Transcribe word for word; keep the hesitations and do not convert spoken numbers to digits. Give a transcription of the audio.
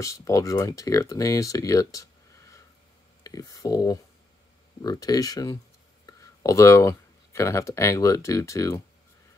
Ball joint here at the knee, so you get a full rotation, although you kind of have to angle it due to